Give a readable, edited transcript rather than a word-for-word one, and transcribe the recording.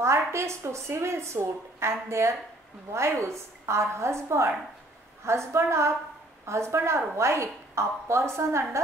Parties to civil suit and their wives or husband or wife of person under.